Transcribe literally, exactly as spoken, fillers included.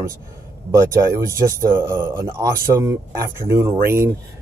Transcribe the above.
But uh, it was just a, a, an awesome afternoon rain.